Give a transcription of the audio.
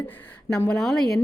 நம்மளால்.